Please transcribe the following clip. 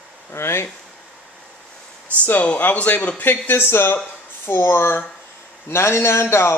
All right. So I was able to pick this up for $99.